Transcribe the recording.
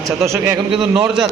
আচ্ছা দর্শক, এখন কিন্তু নর।